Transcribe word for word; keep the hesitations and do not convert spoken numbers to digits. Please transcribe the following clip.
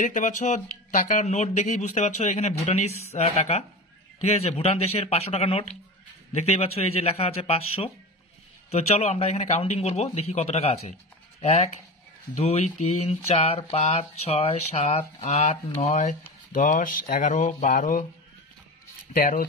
দেখতে পাচ্ছ টাকার নোট দেখেই বুঝতে পারছো এখানে ভুটানিস টাকা, ঠিক আছে, ভুটান দেশের পাঁচশো টাকার নোট দেখতেই পাচ্ছ, এই যে লেখা আছে পাঁচশো। তো চলো আমরা এখানে কাউন্টিং করব, দেখি কত টাকা আছে। এক দুই তিন চার পাঁচ ছয় সাত আট নয় দশ এগারো বারো তেরো।